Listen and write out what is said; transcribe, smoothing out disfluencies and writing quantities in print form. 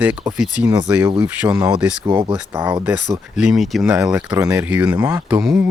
ДТЕК офіційно заявив, що на Одеську область та Одесу лімітів на електроенергію нема, тому